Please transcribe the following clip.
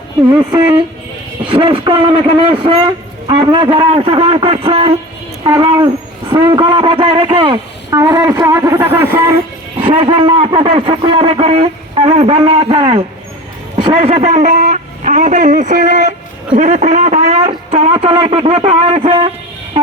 মিছিল শেষ করলাম এখানে এসে। আপনারা যারা অংশগ্রহণ করছেন এবং শৃঙ্খলা বজায় রেখে আমাদের সহযোগিতা করছেন, সেই জন্য আপনাদের শুক্রিয়া আদায় করি এবং ধন্যবাদ জানাই। সেই সাথে আমরা আমাদের মিছিলে যদি কোনো ভাইয়ের চলাচলের বিঘ্নতা হয়েছে।